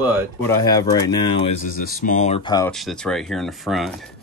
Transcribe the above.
But what I have right now is a smaller pouch that's right here in the front.